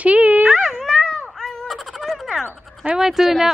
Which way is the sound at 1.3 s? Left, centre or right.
Centre.